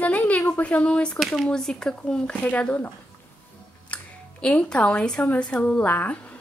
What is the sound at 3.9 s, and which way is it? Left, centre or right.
Speech, centre.